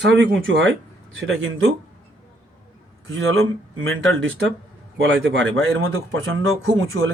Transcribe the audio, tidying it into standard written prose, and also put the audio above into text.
অস্বাভাবিক উঁচু হয়, সেটা কিন্তু কিছু হলো মেন্টাল ডিস্টার্ব বলা যেতে পারে, বা এর মধ্যে প্রচণ্ড খুব উঁচু হলে।